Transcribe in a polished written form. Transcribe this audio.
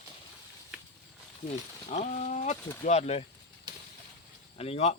นี่อ๋อสุดยอดเลย อันนี้เงาะ